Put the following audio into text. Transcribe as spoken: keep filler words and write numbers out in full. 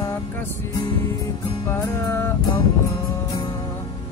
Kasih kepada Allah.